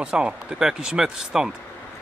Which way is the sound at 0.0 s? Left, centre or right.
Centre.